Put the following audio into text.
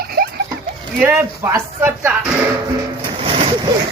এ বাচ্চাটা।